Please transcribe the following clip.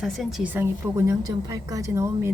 4cm 이상의 폭은 0.8까지 나옵니다.